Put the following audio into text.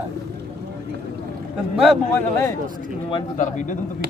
Mobile mobile তো তার video তো।